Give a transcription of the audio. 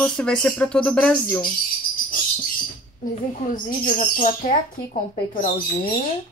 Ou se vai ser pra todo o Brasil. Mas, inclusive, eu já tô até aqui com o peitoralzinho.